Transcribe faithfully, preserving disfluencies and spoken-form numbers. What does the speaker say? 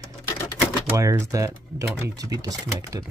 wires that don't need to be disconnected.